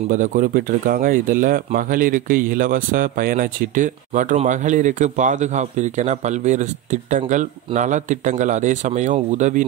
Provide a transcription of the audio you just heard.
என்பதை குறிப்பிட்டிருக்காங்க. இதில் மகளிருக்கு இலவச பயணச்சீட்டு மற்றும் மகளிருக்கு பாதுகாப்பிற்கென பல்வேறு திட்டங்கள், நலத்திட்டங்கள், அதே சமயம் உதவி.